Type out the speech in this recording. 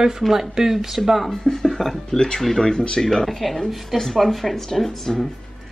Go from like boobs to bum. I literally don't even see that. Okay, then this one for instance.